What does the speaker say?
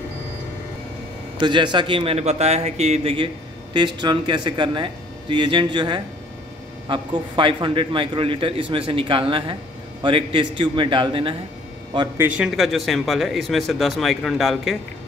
तो जैसा कि मैंने बताया है कि देखिए टेस्ट रन कैसे करना है। रिएजेंट जो है आपको 500 माइक्रोलीटर इसमें से निकालना है और एक टेस्ट ट्यूब में डाल देना है, और पेशेंट का जो सैंपल है इसमें से 10 माइक्रोन डाल के।